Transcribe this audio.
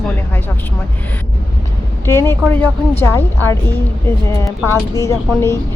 মনে হয় সবসময়। ট্রেনে করে যখন যাই আর এই পাশ দিয়ে যখন এই।